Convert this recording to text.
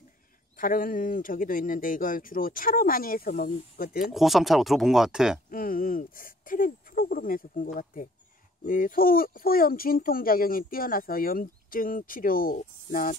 다른 저기도 있는데 이걸 주로 차로 많이 해서 먹거든. 고삼차라고 들어본 것 같아. 응. 텔레비 프로그램에서 본 것 같아. 소염 진통 작용이 뛰어나서 염증 치료나.